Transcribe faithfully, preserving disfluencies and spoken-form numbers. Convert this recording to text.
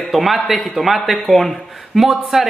Tomate, jitomate con mozzarella.